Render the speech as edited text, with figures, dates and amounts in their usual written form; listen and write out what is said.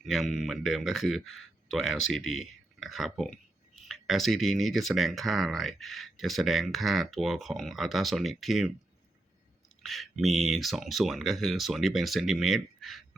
ยังเหมือนเดิมก็คือตัว LCD นะครับผม LCD นี้จะแสดงค่าอะไร จะแสดงค่าตัวของ Ultrasonic ที่ มี 2 ส่วนก็คือส่วนที่เป็นเซนติเมตร